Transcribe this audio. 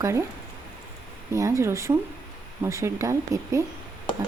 কুকারে পেঁয়াজ, রসুন, মসুর ডাল, পেঁপে আর।